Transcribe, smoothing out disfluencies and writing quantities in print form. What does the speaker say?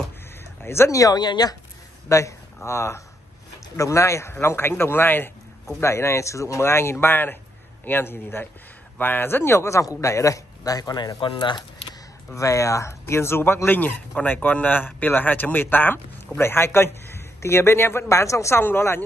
Đấy, rất nhiều anh em nhé. Đây, Đồng Nai, Long Khánh Đồng Nai này, cục đẩy này sử dụng MA 1300 này. Anh em thì đấy. Và rất nhiều các dòng cục đẩy ở đây. Đây, con này là con về Tiên Du Bắc Linh này. Con này con PL 2.18, cục đẩy hai kênh. Thì bên em vẫn bán song song đó là những.